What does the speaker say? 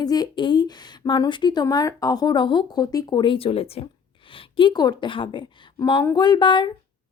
যে এই মানুষটি তোমার অহরহ ক্ষতি করেই চলেছে। কি করতে হবে? মঙ্গলবার।